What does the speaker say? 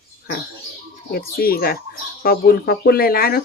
ค่ะ FC ก็ขอบบุญขอบคุณหลายๆเนาะ